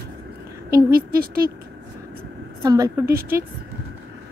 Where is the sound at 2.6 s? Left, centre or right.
Centre.